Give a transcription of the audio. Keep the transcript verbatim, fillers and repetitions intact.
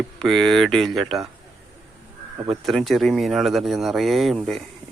പേടിയില്ല കേട്ടാ. അപ്പോൾ ഇത്രയും ചെറിയ മീനുകൾ ഇതാണ് നിറയെ ഉണ്ട്.